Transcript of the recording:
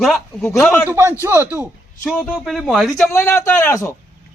ઘૂઘરા. હતું પણ શું હતું? શું હતું? પેલી મોહરી ચમ લઈને આવતા રહ્યા છો?